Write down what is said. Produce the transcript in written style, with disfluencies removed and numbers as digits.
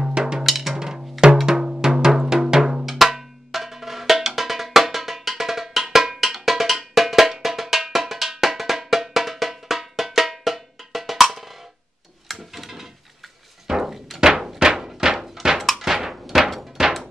(no speech)